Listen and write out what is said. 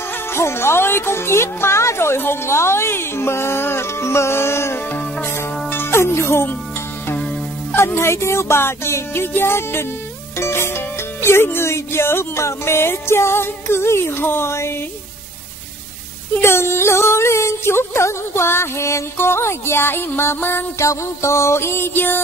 Hùng ơi, con giết má rồi Hùng ơi. Má, má. Anh Hùng, anh hãy theo bà về với gia đình, với người vợ mà mẹ cha cưới hỏi. Đừng lưu luyến chút thân qua hèn có dại mà mang trọng tội với.